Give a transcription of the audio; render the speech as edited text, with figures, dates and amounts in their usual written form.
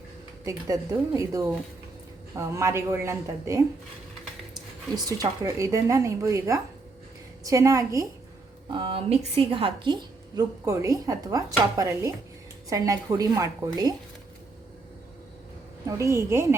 ತೆಗೆದದ್ದು ಇದು ಮಾರಿಗೋಲ್ಡ್ನಂಥದ್ದೇ. ಇಷ್ಟು ಚಾಕ್ಲೇಟ್. ಇದನ್ನು ನೀವು ಈಗ ಚೆನ್ನಾಗಿ ಮಿಕ್ಸಿಗೆ ಹಾಕಿ ರುಬ್ಕೊಳ್ಳಿ ಅಥವಾ ಚಾಪರಲ್ಲಿ ಸಣ್ಣಗೆ ಹುಡಿ ಮಾಡ್ಕೊಳ್ಳಿ. ನೋಡಿ, ಹೀಗೆ.